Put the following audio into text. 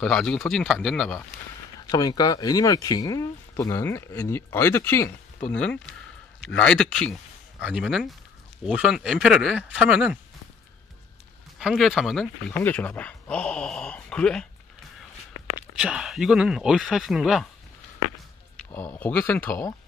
그래서 아직은 소진이 다 안 됐나봐. 자, 보니까 애니멀 킹 또는 와일드 킹 또는 라이드 킹 아니면은 오션 엠페러를 사면은 한 개 사면은 이거 한 개 주나봐. 그래? 자, 이거는 어디서 살 수 있는 거야? 고객센터.